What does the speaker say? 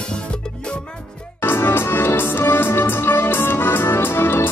Yo matché.